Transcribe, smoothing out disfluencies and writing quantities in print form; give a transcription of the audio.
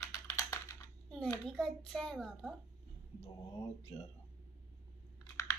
मेहंदी का अच्छा है बाबा। बहुत प्यारा।